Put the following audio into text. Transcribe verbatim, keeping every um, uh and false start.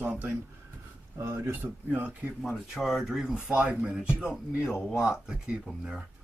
Something, uh, just to you know keep them on a charge, or even five minutes. You don't need a lot to keep them there.